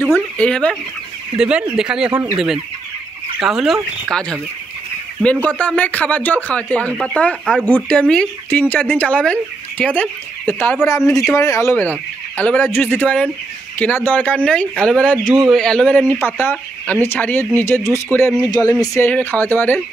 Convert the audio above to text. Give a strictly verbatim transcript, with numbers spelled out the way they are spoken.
দেখুন এইভাবে দেবেন, দেখানি এখন দেবেন, তাহলেও কাজ হবে। মেন কথা আপনার খাবার জল খাওয়াতে। পান পাতা আর গুড়টা আপনি তিন চার দিন চালাবেন, ঠিক আছে। তো তারপরে আপনি দিতে পারেন aloe vera, aloe vera juice দিতে পারেন, কেনার দরকার নেই। অ্যালোভেরা জু অ্যালোভেরা এমনি পাতা আপনি ছাড়িয়ে নিজে জুস করে এমনি জলে মিশিয়ে এইভাবে খাওয়াতে পারেন।